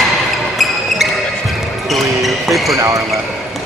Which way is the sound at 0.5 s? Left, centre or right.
Centre.